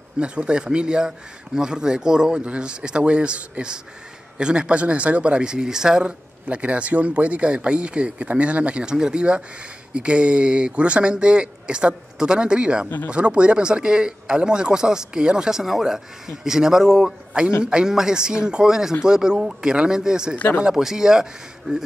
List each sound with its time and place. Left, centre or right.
0.2 s speech: right
6.4 s speech: right